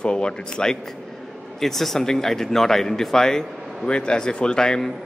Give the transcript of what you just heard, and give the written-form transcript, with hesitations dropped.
For what it's like. It's just something I did not identify with as a full-time.